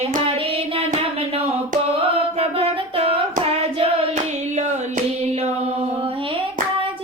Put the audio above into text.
હરિના નામનો પોખ ભક્તો ખાજો લીલો લીલો. હે.